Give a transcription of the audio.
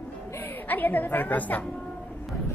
ありがとうございました。